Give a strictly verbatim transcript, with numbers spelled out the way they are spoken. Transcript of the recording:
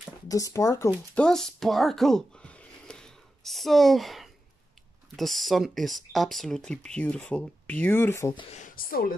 The sparkle, the sparkle. So the sun is absolutely beautiful, beautiful. So let's